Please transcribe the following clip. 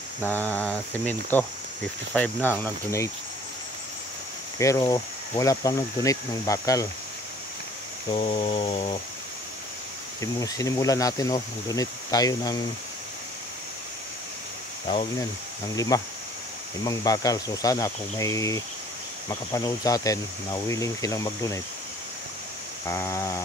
Na semento, 55 na ang nag-donate. Pero wala pang nag-donate ng bakal. So sinimulan natin, no, mag-donate tayo ng tawag niyan, ng limang bakal. So sana kung may makapanood sa atin na willing silang mag-donate,